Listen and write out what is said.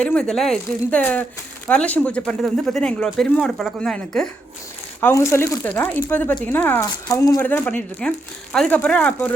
பெருமை இதில் இது இந்த வரலட்சுமி பூஜை பண்ணுறது வந்து பார்த்திங்கன்னா எங்களோட பெருமாவோட பழக்கம் தான் எனக்கு. அவங்க சொல்லிக் கொடுத்தது தான். இப்போ வந்து பார்த்திங்கன்னா அவங்க முறை தான் பண்ணிகிட்டு இருக்கேன். அதுக்கப்புறம் அப்போ ஒரு